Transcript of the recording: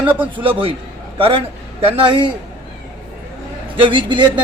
पण सुलभ होईल, कारण त्यांनाही जे वीज बिल येत नाही.